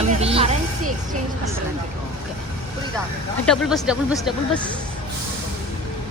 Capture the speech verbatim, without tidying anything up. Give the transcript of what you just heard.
Currency exchange பண்றது, புரியுதா? Double bus, double bus, double bus.